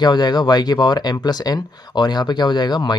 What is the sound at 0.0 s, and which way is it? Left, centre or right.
Speech, left.